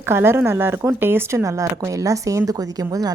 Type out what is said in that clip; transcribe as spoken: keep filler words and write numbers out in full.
கலரும் நல்லாயிருக்கும், டேஸ்ட்டும் நல்லாயிருக்கும். எல்லாம் சேர்ந்து கொதிக்கும் போது.